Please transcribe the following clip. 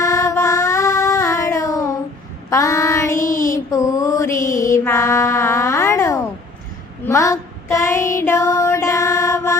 વાળો, પાણી પૂરી વાળો, મકઈ ડોડા.